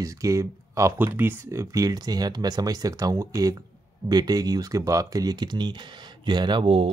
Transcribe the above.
के आप ख़ुद भी इस फील्ड से हैं तो मैं समझ सकता हूँ एक बेटे की उसके बाप के लिए कितनी जो है ना वो।